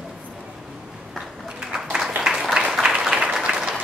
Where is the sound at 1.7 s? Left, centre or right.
Centre.